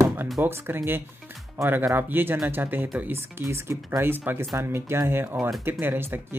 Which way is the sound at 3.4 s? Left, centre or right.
Right.